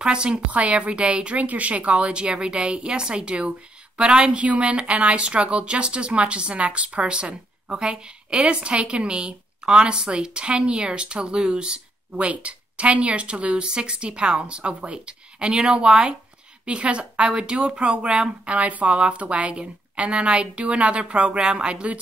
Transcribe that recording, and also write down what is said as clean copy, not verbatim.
pressing play every day, drink your Shakeology every day. Yes, I do. But I'm human and I struggle just as much as the next person, okay? It has taken me, honestly, 10 years to lose weight. 10 years to lose 60 pounds of weight. And you know why? Because I would do a program and I'd fall off the wagon. And then I'd do another program, I'd lose